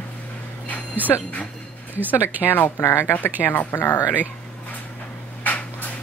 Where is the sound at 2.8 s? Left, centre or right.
Left.